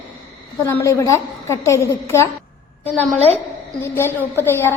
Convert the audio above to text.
അപ്പോൾ നമ്മളിവിടെ കട്ട് ചെയ്തെടുക്കുക. ഇനി നമ്മൾ ഇതിന്റെ ലൂപ്പ് തയ്യാറാ.